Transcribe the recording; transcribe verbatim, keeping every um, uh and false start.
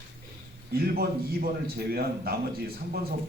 일 번, 이 번을 제외한 나머지 삼 번서부터.